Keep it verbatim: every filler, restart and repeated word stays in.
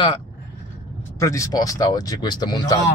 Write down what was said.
Predisposta oggi questo montaggio.